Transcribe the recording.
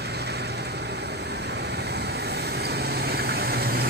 (no speech)